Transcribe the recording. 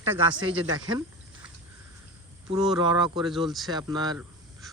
একটা গাছে যে দেখেন পুরো র র করে জ্বলছে আপনার।